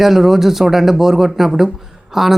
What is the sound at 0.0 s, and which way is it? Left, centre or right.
Speech, centre.